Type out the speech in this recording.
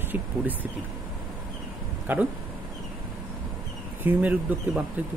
পরিস্থিতি, কারণ হিউমের উদ্যোগকে বাধ্য।